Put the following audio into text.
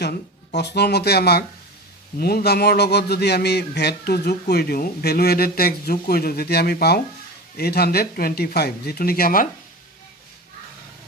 প্ৰশ্নৰ মতে আমাক মূল দামৰ লগত যদি আমি ভেটটো যোগ কৰি দিওঁ, value aided tax যোগ কৰি দিওঁ, তেতিয়া আমি পাওঁ 825, যিটো নেকি আমাৰ।